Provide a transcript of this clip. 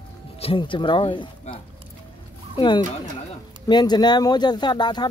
ចម្រុះ បាទ មាន channel មួយจะថាដាក់ថា។